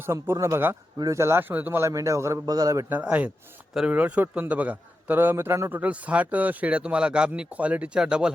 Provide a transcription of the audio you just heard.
संपूर्ण बघा. व्हिडिओच्या लास्टमध्ये तुम्हाला मेंढ्या वगैरे बघायला भेटणार आहेत, तर व्हिडिओ शेवटपर्यंत बघा. तर मित्रांनो, टोटल 60 शेळ्या तुम्हाला गाभणी क्वालिटीच्या डबल.